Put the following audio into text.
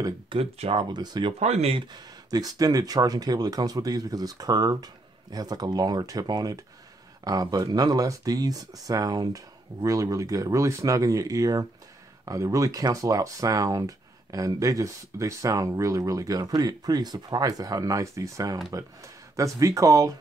Did a good job with this. So you'll probably need the extended charging cable that comes with these because it's curved. It has like a longer tip on it. But nonetheless, these sound really, really good. Really snug in your ear. They really cancel out sound, and they sound really, really good. I'm pretty surprised at how nice these sound. But that's VCall.